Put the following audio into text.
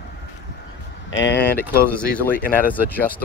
And it closes easily, and that is adjustable.